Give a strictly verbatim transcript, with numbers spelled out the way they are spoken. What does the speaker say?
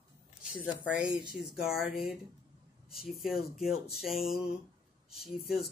She's afraid. She's guarded. She feels guilt, shame. She feels